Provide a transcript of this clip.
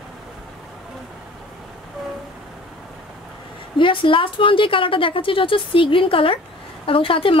Viewers, last one যে কালারটা দেখাচ্ছি এটা হচ্ছে sea green colour এবং সাথে।